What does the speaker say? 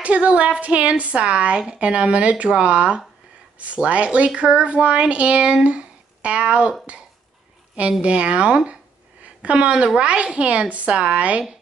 To the left-hand side, and I'm going to draw slightly curved line in, out, and down. Come on the right-hand side.